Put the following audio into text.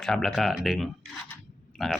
ครับแล้วก็ดึง นะครับ